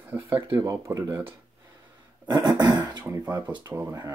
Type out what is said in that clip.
Effective, I'll put it at 25 plus 12.5.